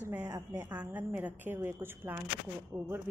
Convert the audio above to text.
मैं अपने आंगन में रखे हुए कुछ प्लांट को ओवर।